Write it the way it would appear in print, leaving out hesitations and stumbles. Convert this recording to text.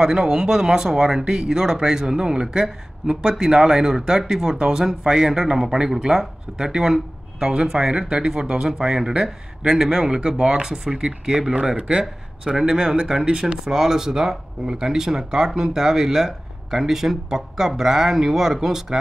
பார்த்தீங்கன்னா 9 மாதம் வாரண்ட்டி. இதோட ப்ரைஸ் வந்து உங்களுக்கு 34,500, 34,500 நம்ம பண்ணி கொடுக்கலாம். ஸோ 31,500, 34,500 ரெண்டுமே உங்களுக்கு box full kit கேபிளோட இருக்குது. ஸோ ரெண்டுமே வந்து கண்டிஷன் ஃப்ளாலஸ் தான். உங்களுக்கு கண்டிஷனை காட்டணும் தேவையில்லை. கண்டிஷன் பக்கா பிராண்ட் நியூவாக இருக்கும்.